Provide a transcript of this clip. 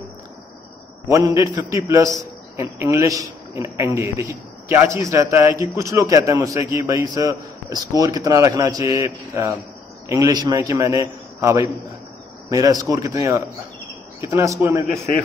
150 plus in English in NDA। देखिए क्या चीज़ रहता है कि कुछ लोग कहते हैं मुझसे कि भाई सर स्कोर कितना रखना चाहिए इंग्लिश में, कि मैंने हाँ भाई मेरा स्कोर कितना स्कोर मेरे लिए सेफ।